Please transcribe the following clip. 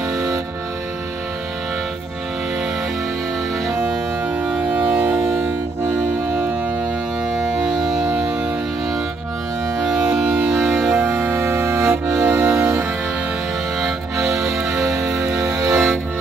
(no speech)